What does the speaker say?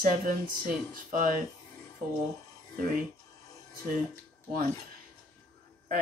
7, 6, 5, 4, 3, 2, 1.